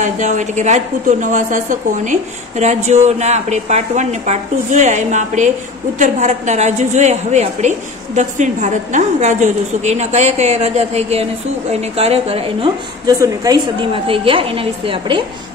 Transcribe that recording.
રાજાઓ એટલે કે રાજપૂતો, નવા શાસકો અને રાજ્યોના આપણે પાર્ટ 1 ને પાર્ટ 2 જોયા. એમાં આપણે ઉત્તર ભારતના રાજ્યો જોયા. હવે આપણે દક્ષિણ ભારતના રાજ્યો જોશું કે એના કયા કયા રાજા થઈ ગયા અને શું એને કાર્ય કરે એનો જોશું ને કઈ સદીમાં થઈ ગયા એના વિશે આપણે.